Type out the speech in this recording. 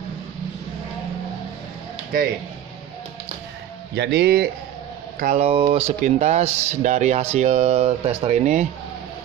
Oke. Jadi kalau sepintas dari hasil tester ini,